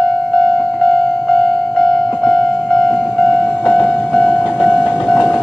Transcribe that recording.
(no speech)